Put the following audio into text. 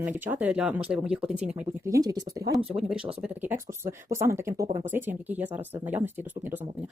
Дівчат, для, можливо, моїх потенційних майбутніх клієнтів, які спостерігають. Сьогодні вирішила зробити такий екскурс по самим таким топовим позиціям, які є зараз в наявності, доступні до замовлення.